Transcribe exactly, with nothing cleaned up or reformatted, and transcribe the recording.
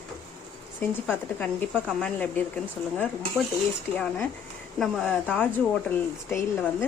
செஞ்சு பார்த்துட்டு கண்டிப்பாக கமெண்டில் எப்படி இருக்குன்னு சொல்லுங்கள். ரொம்ப டேஸ்டியான நம்ம தாஜ் ஹோட்டல் ஸ்டைலில் வந்து.